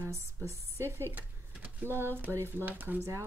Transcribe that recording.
Specific love, but if love comes out,